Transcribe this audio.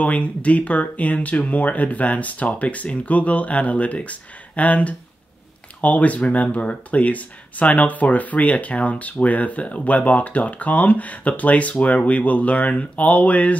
Going deeper into more advanced topics in Google Analytics. And always remember, please sign up for a free account with webok.com, the place where we will learn always